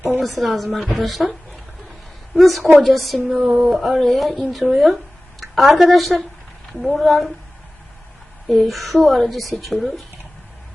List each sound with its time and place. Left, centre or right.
0.2 s a woman's voice: centre
2.4 s a woman's voice: centre
8.4 s a woman's voice: centre